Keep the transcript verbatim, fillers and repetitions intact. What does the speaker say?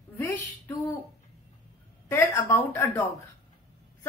Wish to tell about a dog.